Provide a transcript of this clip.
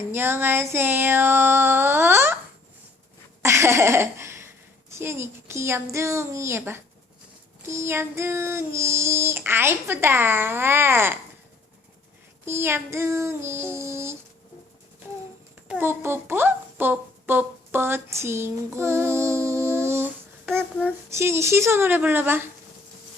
안녕하세요. 시은이 귀염둥이 해봐. 귀염둥이. 아, 이쁘다. 귀염둥이. 뽀뽀뽀 뽀뽀뽀 친구. 시은이 시소 노래 불러봐.